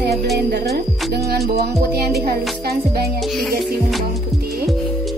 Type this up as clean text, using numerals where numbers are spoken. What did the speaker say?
Saya blender dengan bawang putih yang dihaluskan sebanyak 3 siung bawang putih.